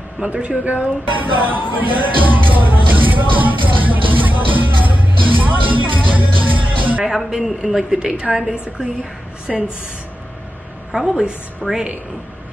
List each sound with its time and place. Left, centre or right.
0.2 s speech: right
1.2 s music: right
7.2 s speech: centre
10.9 s speech: centre